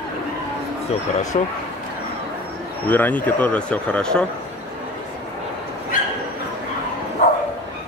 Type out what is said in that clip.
Все хорошо. У Вероники тоже все хорошо.